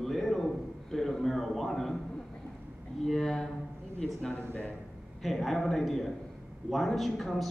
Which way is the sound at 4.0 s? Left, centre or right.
Left.